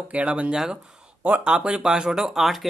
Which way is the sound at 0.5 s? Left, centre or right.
Centre.